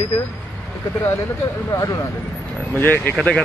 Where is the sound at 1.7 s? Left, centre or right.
Left.